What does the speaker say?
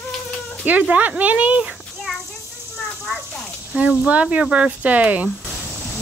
You're that many? Yeah, this is my birthday. I love your birthday.